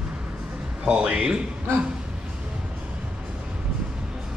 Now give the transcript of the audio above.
Pauline?